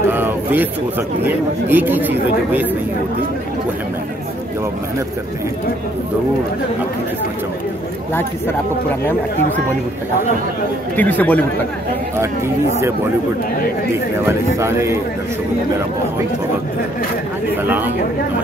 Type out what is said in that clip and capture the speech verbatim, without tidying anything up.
Waste हो सकती है। एक ही चीज़ है जो वेस्ट नहीं होती, वो है मेहनत। जब आप मेहनत करते हैं तो ज़रूर आपकी किस्मत चमकती है। लास्ट सर, आपका पूरा नाम, टीवी से बॉलीवुड तक, टीवी से बॉलीवुड तक। टीवी से बॉलीवुड देखने वाले सारे दर्शकों को मेरा बहुत बहुत सलाम।